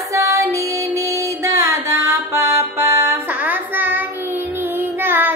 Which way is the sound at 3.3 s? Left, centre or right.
Right.